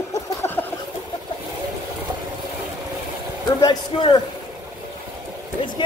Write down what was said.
Urbex scooter. It's